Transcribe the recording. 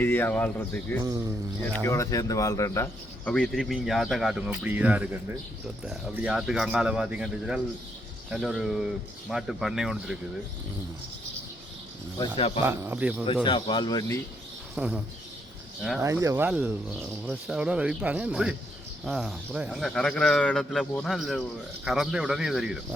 அமைதியாக வாழ்கிறதுக்கு இயற்கையோட சேர்ந்து வாழ்றேன்டா. அப்படியே திருப்பி இங்கே ஆற்றை காட்டுங்க, அப்படி இதாக இருக்குன்னு. அப்படி ஆற்றுக்கு அங்கால பார்த்தீங்கன்னு சொன்னால் நல்ல ஒரு மாட்டு பண்ணை ஒன்று இருக்குது. ஃப்ரெஷ்ஷாக பால், அப்படியே ஃப்ரெஷ்ஷாக பால் வண்டி. இங்கே பால் ஃப்ரெஷ்ஷாக விட விற்பாங்க என்ன? அப்புறம் அங்கே கறக்கிற இடத்துல போனால் கறந்த உடனே தெரியும்.